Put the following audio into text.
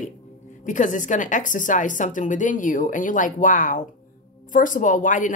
Because it's going to exercise something within you. And you're like, wow, first of all, why didn't